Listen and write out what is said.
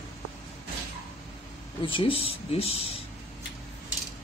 which is this.